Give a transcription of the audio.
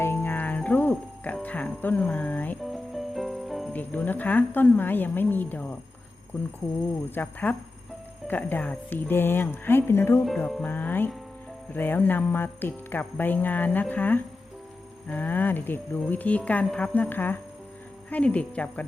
งานรูปกระถางต้นไม้ เด็กๆดูนะคะ ต้นไม้ยังไม่มีดอก คุณครูจะพับ กระดาษสีแดงให้เป็นรูปดอกไม้ แล้วนำมาติดกับใบงานนะคะ เด็กๆดูวิธีการพับนะคะ ให้เด็กๆจับกระ